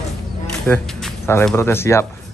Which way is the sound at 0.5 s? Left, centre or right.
Centre.